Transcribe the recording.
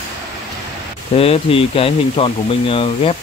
Thế thì cái hình tròn của mình ghép.